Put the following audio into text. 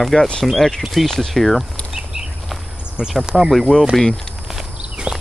I've got some extra pieces here, which I probably will be.